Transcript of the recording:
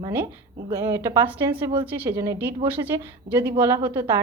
মানে এটা পাস্ট টেন্সে বলছে, সেই জন্য ডিড বসেছে। যদি বলা হতো তার।